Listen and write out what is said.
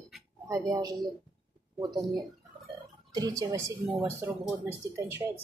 Говяжьи. Вот они. 3-7 срок годности кончается.